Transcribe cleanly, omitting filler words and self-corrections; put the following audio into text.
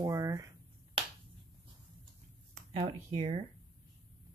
Or out here.